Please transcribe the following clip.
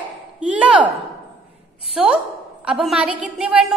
ल। सो अब हमारे कितने वर्ण?